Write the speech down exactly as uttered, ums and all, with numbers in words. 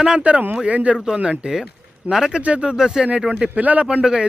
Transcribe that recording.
అనంతరం ఏం జరుగుతోందంటే నరక చతుర్దశి అనేటువంటి పిల్లల పండుగ.